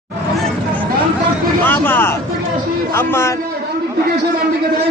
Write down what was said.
বাবা আমার।